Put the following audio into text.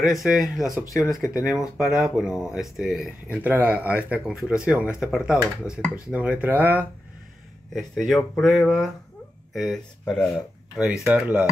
Aparece las opciones que tenemos para, bueno, entrar a esta configuración, a este apartado. Entonces presionamos letra A, yo prueba, es para revisar.